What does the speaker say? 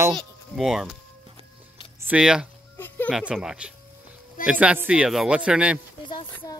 Warm. Sia? Not so much. It's not Sia though. What's her name? There's also.